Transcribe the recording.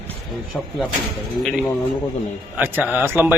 সব ক্লাব কবুতর, কোনো নর্মাল কত নেই। আচ্ছা আসলাম ভাই।